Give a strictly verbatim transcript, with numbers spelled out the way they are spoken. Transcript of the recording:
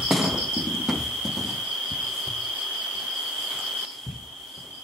(no speech)